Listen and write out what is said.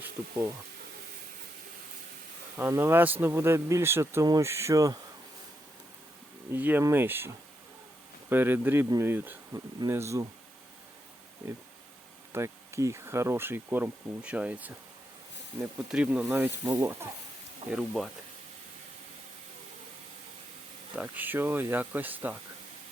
Поступово. А на весну буде більше, тому що є миші. Передрібнюють внизу. І такий хороший корм виходить. Не потрібно навіть молоти і рубати. Так що якось так.